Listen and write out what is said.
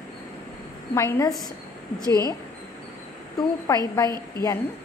Minus j 2 pi by n.